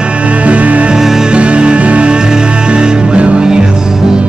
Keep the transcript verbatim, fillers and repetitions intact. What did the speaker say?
Well, yes.